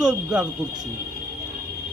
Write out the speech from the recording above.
উদ্গার করছি।